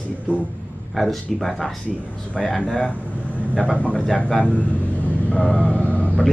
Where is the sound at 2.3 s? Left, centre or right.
Centre.